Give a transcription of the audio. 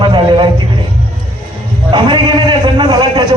झालेला आहे तिकडे अमेरिकेमध्ये जन्म झाला त्याच्या.